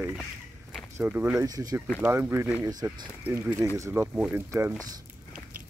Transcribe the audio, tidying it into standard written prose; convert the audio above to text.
So the relationship with line breeding is that inbreeding is a lot more intense.